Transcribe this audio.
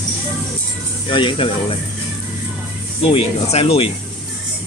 要影上嚟好靚。錄影，我在錄影。